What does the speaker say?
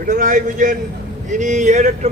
പിണറായി വിജയൻ ഇനി 7-8.